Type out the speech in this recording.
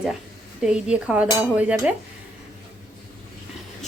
তো এই দিয়ে খাওয়া দাওয়া হয়ে যাবে।